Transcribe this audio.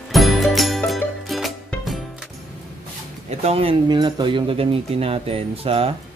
Itong end mill na to yung gagamitin natin sa